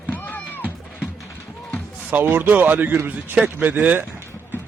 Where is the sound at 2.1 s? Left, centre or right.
Right.